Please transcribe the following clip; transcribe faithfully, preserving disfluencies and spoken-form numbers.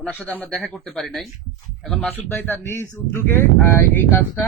ওনার সাথে আমরা দেখা করতে পারি নাই। এখন মাসুদ ভাই তার নিজ উদ্যোগে আহ, এই কাজটা।